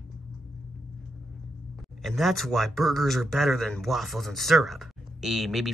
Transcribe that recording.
And that's why burgers are better than waffles and syrup. Maybe.